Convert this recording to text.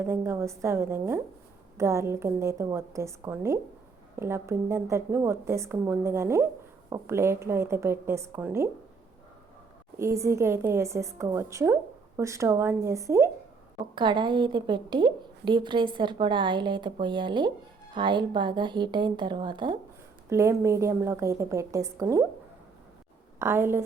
విధంగా వస్తే ఆ విధంగా గారెల కింద అయితే ఒత్తేసుకోండి. ఇలా పిండి అంతటిని ఒత్తేసుకుని ముందుగానే ఒక ప్లేట్లో అయితే పెట్టేసుకోండి. ఈజీగా అయితే వేసేసుకోవచ్చు. ఇప్పుడు స్టవ్ ఆన్ చేసి ఒక కడాయి అయితే పెట్టి డీప్ ఫ్రై సరిపడా ఆయిల్ అయితే పోయాలి. ఆయిల్ బాగా హీట్ అయిన తర్వాత ఫ్లేమ్ మీడియంలోకి అయితే పెట్టేసుకుని ఆయిల్.